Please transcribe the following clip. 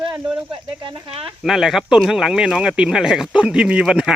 พื่อนดูด้วยกันนะคะ นั่นแหละครับต้นข้างหลังแม่น้องไอติมนั่นแหละครับต้นที่มีปัญหา